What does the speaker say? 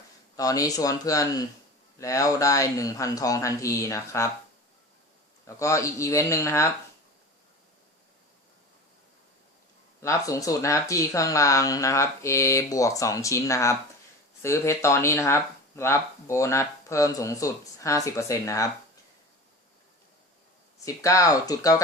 ตอนนี้ชวนเพื่อนแล้วได้ 1,000 ทองทันทีนะครับ แล้วก็อีกอีเวนต์หนึ่งนะครับ รับสูงสุดนะครับจี้เครื่องรางนะครับ A บวก 2 ชิ้นนะครับ ซื้อเพชรตอนนี้นะครับ รับโบนัสเพิ่มสูงสุด 50%นะครับ 19.99